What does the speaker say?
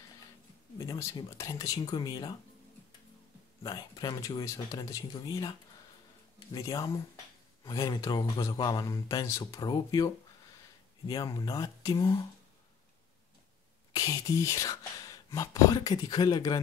Vediamo se mi 35.000. Dai, proviamoci questo, 35.000. Vediamo. Magari mi trovo qualcosa qua, ma non penso proprio. Vediamo un attimo. Che dire? Ma porca di quella grande.